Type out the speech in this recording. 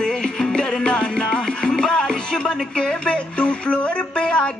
डरना ना, बारिश बन के बे तू फ्लोर पे आ।